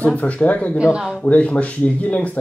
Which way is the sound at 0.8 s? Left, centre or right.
Centre.